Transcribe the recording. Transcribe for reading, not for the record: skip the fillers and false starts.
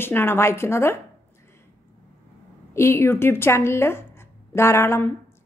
ആണ് വായിക്കുന്നത്. ഈ യൂട്യൂബ് ചാനലിൽ ധാരാളം